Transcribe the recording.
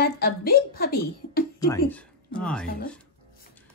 Got a big puppy. Nice. Nice.